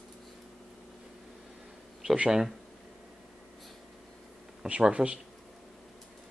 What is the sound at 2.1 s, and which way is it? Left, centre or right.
Speech, centre.